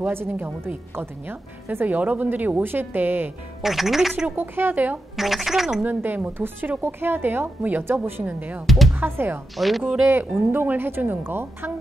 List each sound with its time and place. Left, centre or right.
0.0 s a woman's voice: right
3.6 s speech: centre
4.4 s a woman's voice: right
5.1 s speech: centre
5.8 s a woman's voice: right
8.6 s speech: centre
8.9 s a woman's voice: right
9.6 s speech: centre
10.0 s a woman's voice: right